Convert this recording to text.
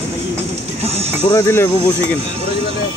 Gura dile bo bosi kin.